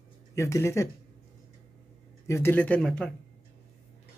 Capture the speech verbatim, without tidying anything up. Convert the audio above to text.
You've deleted. You've deleted my part.